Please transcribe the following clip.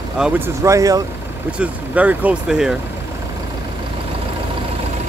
Which is right here, which is very close to here.